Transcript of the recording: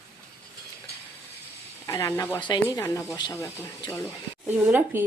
আর রান্না বসাইনি, রান্না বসাবো এখন, চলো। ওই বন্ধুরা।